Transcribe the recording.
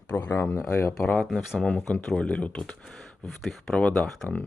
Програмне, а й апаратне в самому контролері, тут в тих проводах там.